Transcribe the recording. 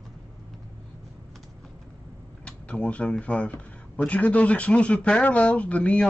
To 175. But you get those exclusive parallels, the neon.